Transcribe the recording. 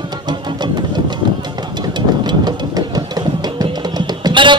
మరి.